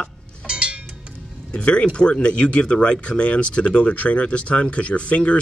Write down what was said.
It's very important that you give the right commands to the BuilderTrainer at this time, because your fingers